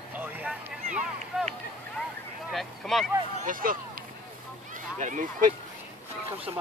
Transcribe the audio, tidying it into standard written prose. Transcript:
Oh, yeah. Okay, come on. Let's go. You gotta move quick. Here comes somebody.